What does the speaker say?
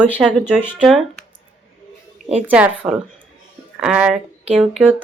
বৈশাখ, জ্যৈষ্ঠ, এই চার ফল। আর কেউ কেউ।